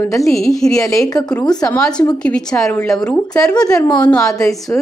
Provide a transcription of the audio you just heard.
ಹಿರಿಯ ಲೇಖಕರು, ಸಮಾಜಮುಖಿ ವಿಚಾರವುಳ್ಳವರು, ಸರ್ವಧರ್ಮವನ್ನು ಆಧರಿಸುವ.